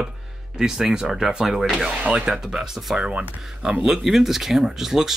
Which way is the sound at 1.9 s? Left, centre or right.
Right.